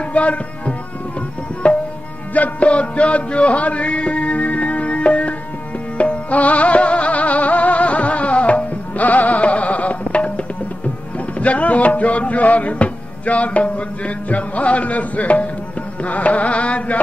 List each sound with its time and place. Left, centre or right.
0.1 s tabla: left
2.3 s music: left
16.0 s carnatic music: left